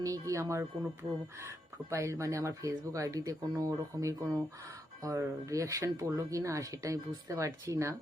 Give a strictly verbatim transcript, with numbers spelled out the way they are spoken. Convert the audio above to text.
কি আমার কোনো প্রোফাইল, মানে আমার ফেসবুক আইডিতে কোনো রকমের কোনো রিয়াকশান পড়লো কি না, সেটা আমি বুঝতে পারছি না।